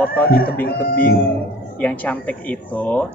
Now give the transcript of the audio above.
Foto di tebing-tebing yang cantik itu.